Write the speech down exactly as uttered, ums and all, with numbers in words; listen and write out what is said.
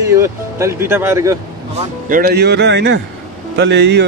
यो तैँले दुइटा पारेको, एउटा यो र होइन तैँले यो।